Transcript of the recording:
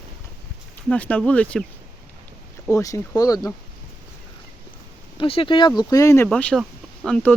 У нас на вулиці осінь, холодно. Ось яке яблуко, я і не бачила. Антон.